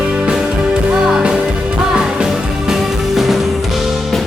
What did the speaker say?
เออไป